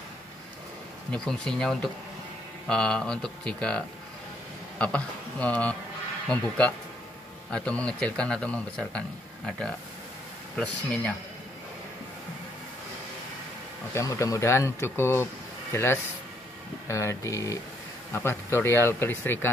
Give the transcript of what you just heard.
Ini fungsinya untuk jika membuka atau mengecilkan atau membesarkan, ada plus minnya. Oke, mudah-mudahan cukup jelas di tutorial kelistrikan.